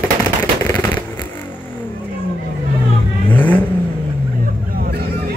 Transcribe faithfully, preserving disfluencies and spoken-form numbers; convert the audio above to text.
(no speech)